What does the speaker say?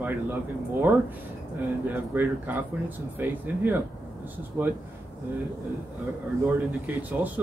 Try to love Him more and to have greater confidence and faith in Him. This is what our Lord indicates also.